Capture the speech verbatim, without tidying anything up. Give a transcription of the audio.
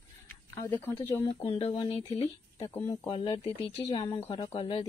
ଆଉ ଦେଖନ୍ତୁ, ଯେଉଁ ମୁଁ କୁଣ୍ଡ ବନେଇଥିଲି ତାକୁ ମୁଁ କଲର୍ ଦେଇଦେଇଛି, ଯେଉଁ ଆମ ଘର କଲର୍।